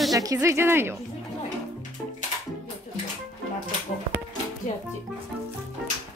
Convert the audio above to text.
ちゃん気づいてないよ。気づいてないよ。じゃあちょっと待っとこう。あっちあっち。